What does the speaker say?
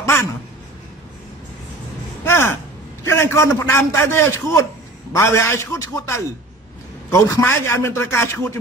បានណាគេនឹងគាត់ផ្ដាំតែទេឈួតបើវាឲ្យឈួតឈួតទៅកូនខ្មែរគេអត់មានត្រូវការឈួត។